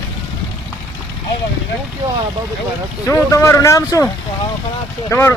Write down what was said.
શું તમારું નામ શું તમારું?